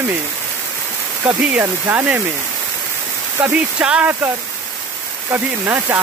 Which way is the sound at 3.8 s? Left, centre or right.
Centre.